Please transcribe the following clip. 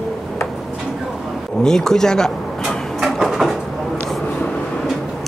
肉じゃが。